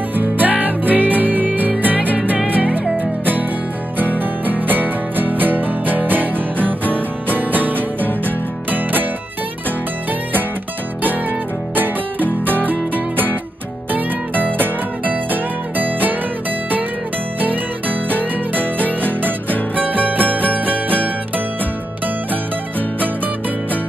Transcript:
Love me like an